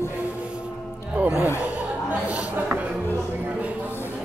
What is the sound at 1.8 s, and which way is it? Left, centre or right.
Chatter, right.